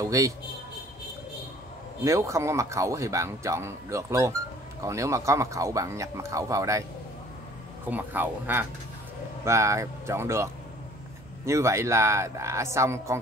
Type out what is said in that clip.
Ghi. Nếu không có mật khẩu thì bạn chọn được luôn. Còn nếu mà có mật khẩu, bạn nhập mật khẩu vào đây, khung mật khẩu ha, và chọn được. Như vậy là đã xong con.